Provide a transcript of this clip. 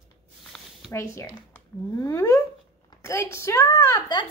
Right here. Good job! That's